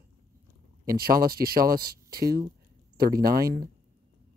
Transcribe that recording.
In Shalas Yeshalas 2:39.